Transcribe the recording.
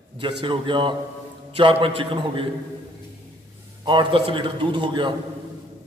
जैसे हो गया 4-5 चिकन हो गए, 8-10 लीटर दूध हो गया।